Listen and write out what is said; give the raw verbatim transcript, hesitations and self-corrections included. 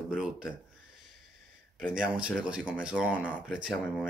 Brutte. Prendiamocele così come sono, apprezziamo i momenti.